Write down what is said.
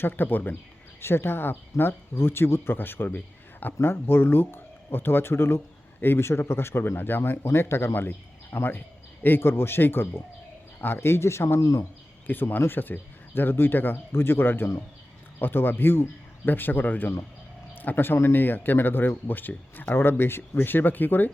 পোশাকটা পরবেন সেটা আপনার রুচিবোধ প্রকাশ করবে। আপনার বড়লোক অথবা ছোটো লোক এই বিষয়টা প্রকাশ করবে না যে আমি অনেক টাকার মালিক, আমার এই করব সেই করব। আর এই যে সামান্য কিছু মানুষ আছে যারা 2 টাকা রুজি করার জন্য অথবা ভিউ ব্যবসা করার জন্য আপনার সামনে নিয়ে ক্যামেরা ধরে বসছে, আর ওরা বেশিরভাগ কী করে?